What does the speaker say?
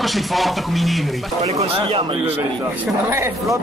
Sei forte come i negri. Quale consigliamo agli iscritti? Secondo me.